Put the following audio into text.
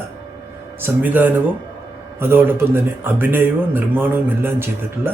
സംവിധാനവും അതോടൊപ്പം തന്നെ അഭിനയവും നിർമ്മാണവും എല്ലാം ചെയ്തിട്ടുള്ള.